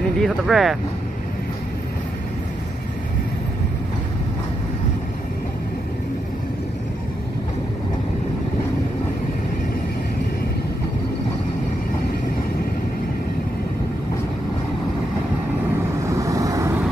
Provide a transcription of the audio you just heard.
Ni di sot bre.